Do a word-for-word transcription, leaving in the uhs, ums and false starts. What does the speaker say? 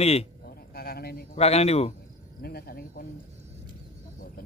Niki. Ora, kakangane niku. Kakangane niku. Ning nek sakniki pun mboten.